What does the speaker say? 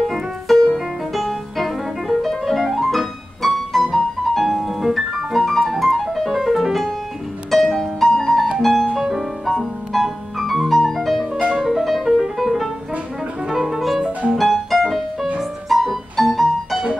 (no speech)